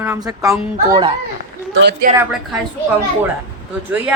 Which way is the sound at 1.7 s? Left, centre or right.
Right.